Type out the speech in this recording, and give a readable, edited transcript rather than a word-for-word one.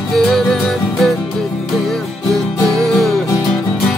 (no speech)